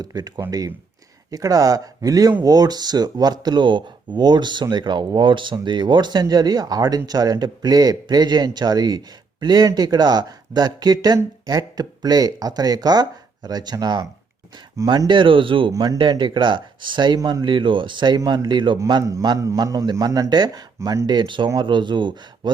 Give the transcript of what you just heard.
గుర్తుపెట్టుకోండి. ఇక్కడ William words వర్త్లో words ఉంది. ఇక్కడ వర్డ్స్ ఉంది. వర్డ్స్ ఏం చేయాలి? ఆడించాలి, అంటే ప్లే చేయించాలి. ప్లే అంటే ఇక్కడ the kitten at play అతని యొక్క రచన. మండే రోజు, మండే అంటే ఇక్కడ సైమన్ లీలో మన్ మన్ మన్ ఉంది. మన్ అంటే మండే, సోమవారం రోజు.